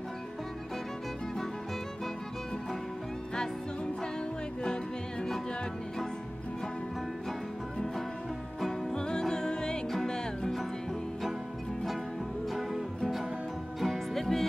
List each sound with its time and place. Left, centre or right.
8.9 s music: left
13.7 s music: centre